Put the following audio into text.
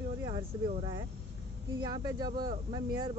हो रही है, हर्ष भी हो रहा है कि यहाँ पे जब मैं मेयर।